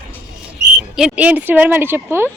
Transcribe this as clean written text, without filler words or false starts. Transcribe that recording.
ఏంటి శ్రీవారి మళ్ళీ చెప్పు.